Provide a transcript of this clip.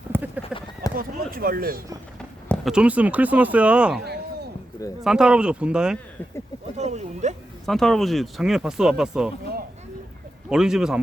아빠 손 넘지 말래. 야, 좀 있으면 크리스마스야. 그래. 산타 할아버지가 본다 해. 산타 할아버지 온대? 산타 할아버지 작년에 봤어 안 봤어? 어린이집에서 안.